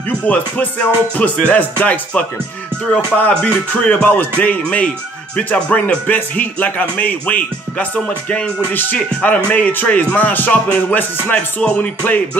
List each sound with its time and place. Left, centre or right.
0.3 s speech: left